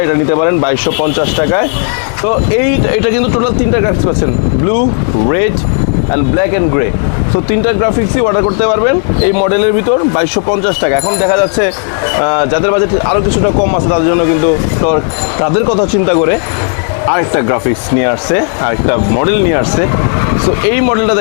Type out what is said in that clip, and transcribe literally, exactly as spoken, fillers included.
এটা নিতে পারেন বাইশশো পঞ্চাশ টাকায়। তো এই এটা কিন্তু টোটাল তিনটা গ্রাফিক্স পাচ্ছেন, blue, red and black and grey. So তিনটা গ্রাফিক্সই অর্ডার করতে পারবেন এই মডেলের ভিতর বাইশশো পঞ্চাশ টাকা। এখন দেখা যাচ্ছে আহ, যাদের বাজেট আরও কিছুটা কম আছে, তাদের জন্য কিন্তু তো তাদের কথা চিন্তা করে আরেকটা গ্রাফিক্স নিয়ে আসছে, আরেকটা মডেল নিয়ে আসছে। সো এই মডেলটা।